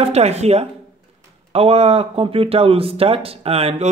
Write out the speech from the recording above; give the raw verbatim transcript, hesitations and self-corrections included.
After here, our computer will start and